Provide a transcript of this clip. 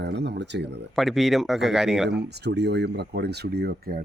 നമ്മൾ ചെയ്യുന്നത്. പഠിപ്പീരും ഒക്കെ കാര്യങ്ങൾ, സ്റ്റുഡിയോയും റെക്കോർഡിംഗ് സ്റ്റുഡിയോ ഒക്കെ.